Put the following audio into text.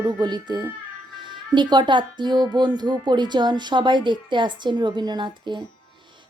গলিতে। নিকট আত্মীয়, বন্ধু, পরিজন সবাই দেখতে আসছেন রবীন্দ্রনাথকে।